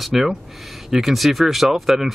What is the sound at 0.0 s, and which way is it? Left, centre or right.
Speech, centre.